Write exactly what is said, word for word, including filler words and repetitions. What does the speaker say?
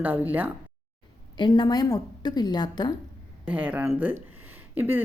ഉണ്ടാവില്ല. എണ്ണമയം ഒട്ടുമില്ലാത്ത ഹെയറാണിത്. ഇപ്പോൾ.